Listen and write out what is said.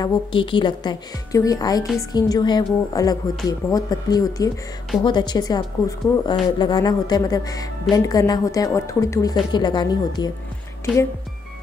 वो केकी लगता है, क्योंकि आई की स्किन जो है वो अलग होती है, बहुत पतली होती है। बहुत अच्छे से आपको उसको लगाना होता है, मतलब ब्लेंड करना होता है और थोड़ी थोड़ी करके लगानी होती है, ठीक है।